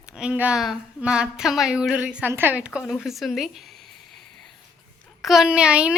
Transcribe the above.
ఇంకా మా అత్తమ్మ చూడుర్రి సంత పెట్టుకొని కూర్చుంది. కొన్ని అయినా.